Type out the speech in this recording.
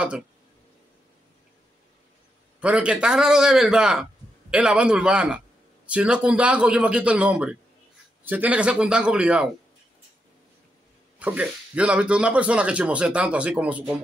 Pero el que está raro de verdad es la banda urbana. Si no es Cundango, yo me quito el nombre. Se tiene que ser Cundango obligado. Porque yo no he visto una persona que chismosee tanto así como.